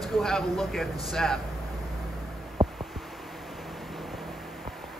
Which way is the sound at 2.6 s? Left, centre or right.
Centre.